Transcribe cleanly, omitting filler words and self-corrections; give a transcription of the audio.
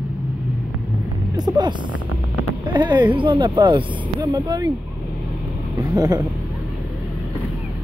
It's a bus. Hey, who's on that bus? Is that my buddy?